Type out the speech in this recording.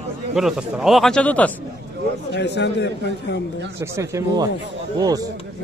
Көрүп атасыздар. Аба, канча деп атасыз? 80 деп койгон. 80 кеми бар. Боз.